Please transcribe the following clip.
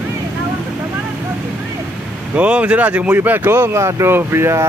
Gong, sira aja mau Gong. Aduh, biar.